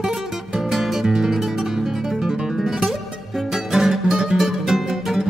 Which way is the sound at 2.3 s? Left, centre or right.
Centre.